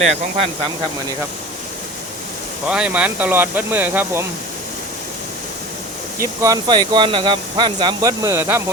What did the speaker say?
แรกของพันสามครับมื้อนี้ครับ ขอให้หมานตลอดเบิดมือครับผม คลิปก่อนไฟก่อนนะครับพันสามเบิดมือทำ